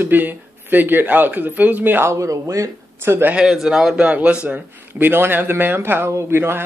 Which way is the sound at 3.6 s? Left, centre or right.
Centre.